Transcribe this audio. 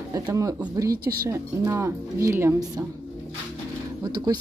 Это мы в Бритише на Вильямса. Вот такой.